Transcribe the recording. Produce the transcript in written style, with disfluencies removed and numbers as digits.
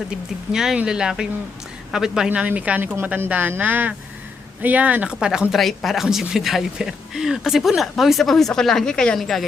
Dibdib niya, yung lalaki, yung kapitbahay namin, mekanikong matanda na. Ayan, ako para akong jeepney driver. Kasi po, pawis na pawis ako lagi, kaya nagaganyan.